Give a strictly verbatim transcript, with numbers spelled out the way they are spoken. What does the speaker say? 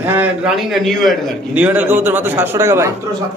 হ্যাঁ, রানিং না, নিউ এডেল আর কি। নিউ এডাল কবুতর মাত্র সাতশো টাকা ভাই। মাত্র।